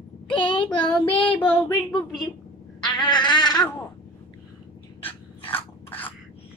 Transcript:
Ow.